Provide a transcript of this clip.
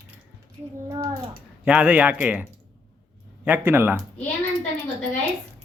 ಅದೇ ಯಾಕೆ ಯಾಕೆ ತಿನ್ನಲ್ಲ? ಏನಂತಾನೆ ಗೊತ್ತಾ ಗೈಸ್?